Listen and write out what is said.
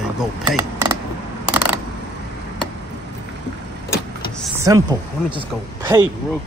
And go pay. Simple. Let me just go pay real